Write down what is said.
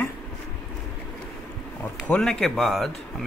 और खोलने के बाद हमें।